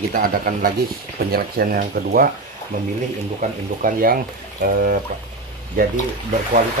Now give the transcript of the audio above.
Kita adakan lagi penyeleksian yang kedua, memilih indukan-indukan yang jadi berkualitas.